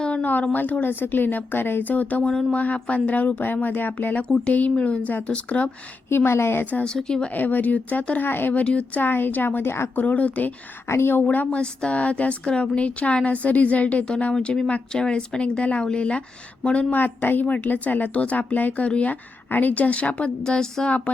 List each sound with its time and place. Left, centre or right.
0.0 s a woman's voice: left
4.5 s a woman's voice: left
6.1 s a woman's voice: left
6.8 s speech: centre
7.3 s a woman's voice: left
8.3 s a woman's voice: left
8.5 s a woman's voice: left
9.0 s a woman's voice: left
9.9 s a woman's voice: left
10.8 s a woman's voice: left
11.1 s a woman's voice: left
11.6 s a woman's voice: left
14.3 s a woman's voice: centre
16.9 s a woman's voice: left; by 20.9 s centre